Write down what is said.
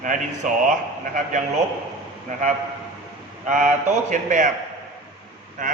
นะดินสอนะครับยางลบนะครับ โต๊ะเขียนแบบ นะ